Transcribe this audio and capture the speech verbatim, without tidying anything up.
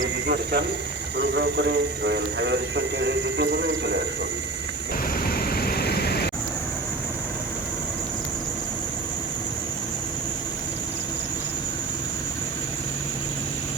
দ্বিতীয় চান, অনুগ্রহ করে রয়্যাল হাইওয়ে রেস্টুরেন্টের দ্বিতীয় তলায় চলে আসুন।